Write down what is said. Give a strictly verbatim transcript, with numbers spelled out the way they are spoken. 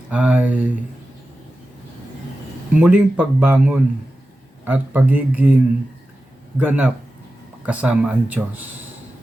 Ay muling pagbangon at pagiging ganap kasama ang Diyos.